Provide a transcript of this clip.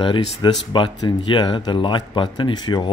That is this button here, the light button. If you